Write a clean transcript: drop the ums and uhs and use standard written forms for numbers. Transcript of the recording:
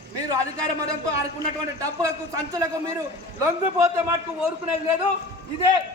మీరు అధికార మదంతో అనుకున్నటువంటి డబ్బులకు సంచులకు మీరు లొంగిపోతే మటుకు కోరుకునేది లేదు. ఇదే.